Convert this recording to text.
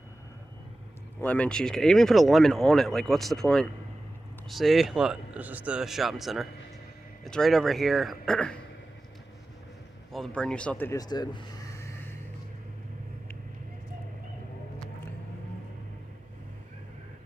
Lemon cheesecake. Even put a lemon on it. Like, what's the point? See? Look, this is the shopping center. It's right over here. All the brand new stuff they just did.